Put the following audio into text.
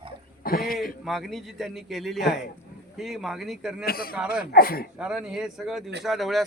ही मागणी जी त्यांनी केलेली आहे, ही मागणी करण्याचं कारण हे सगळं दिवसाढवळ्या.